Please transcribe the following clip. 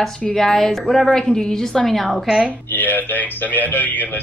For you guys. Whatever I can do, you just let me know, okay? Yeah, thanks. I mean, I know you and